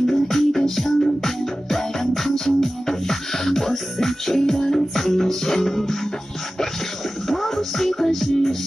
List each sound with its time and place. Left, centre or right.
0.0 s music: centre
7.2 s music: centre